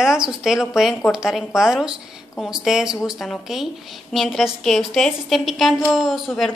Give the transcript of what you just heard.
Ustedes lo pueden cortar en cuadros como ustedes gustan, ¿ok? Mientras que ustedes estén picando su verdura.